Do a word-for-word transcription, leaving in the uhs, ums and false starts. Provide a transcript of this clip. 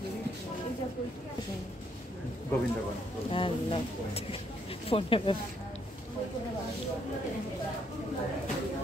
গোবিন্দগঞ্জ। ফোনে।